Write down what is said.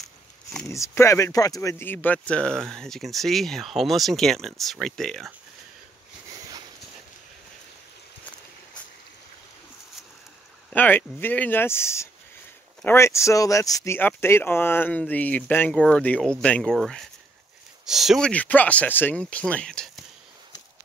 It's private property, but as you can see, homeless encampments right there. All right, very nice. All right, so that's the update on the Bangor, the old Bangor sewage processing plant.